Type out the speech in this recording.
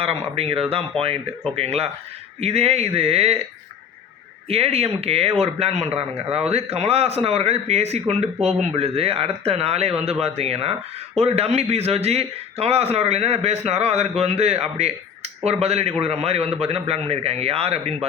அப்படிங்கிறது தான் பாயிண்ட். ஓகேங்களா? இது ஏடிஎம்கே ஒரு பிளான் பண்ணுறானுங்க. அதாவது கமலஹாசன் அவர்கள் பேசி கொண்டு போகும் பொழுது அடுத்த நாளே வந்து பார்த்தீங்கன்னா ஒரு டம்மி பீஸை வச்சு கமலஹாசன் அவர்கள் என்னென்ன பேசினாரோ அதற்கு வந்து அப்படியே ஒரு பதிலடி கொடுக்குற மாதிரி வந்து பார்த்தீங்கன்னா பிளான் பண்ணியிருக்காங்க. யார் அப்படின்னு.